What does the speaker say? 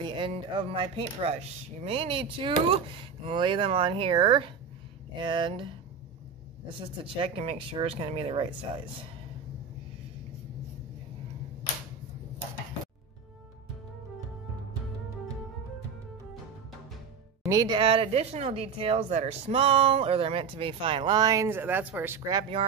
The end of my paintbrush. You may need to lay them on here, and this is to check and make sure it's going to be the right size. You need to add additional details that are small or they're meant to be fine lines. That's where scrap yarn.